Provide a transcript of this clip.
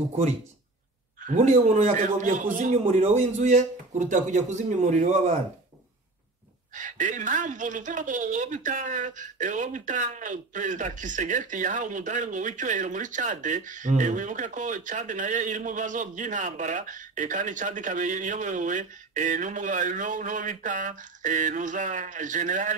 Gukora iki? Ubundi umuntu yakagombye kuzimya umuriro w'inzu ye kuruta kujya kuzimya umuriro w'abandi. Impamvu ni ukuvuga ngo uwo bita Perezida Tshisekedi yahawe umudari ngo w'icyubahiro muri Chad. Wibuke ko Chad nayo iri mu bibazo by'intambara, kandi Chad ikaba iyobowe n'uwo bita nuza generali.